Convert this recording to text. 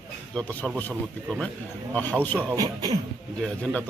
joto sorbosommotikrome house o abo je agenda.